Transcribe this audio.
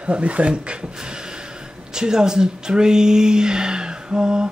Let me think. 2003, 4.